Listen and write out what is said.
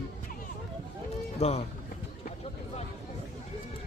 Да.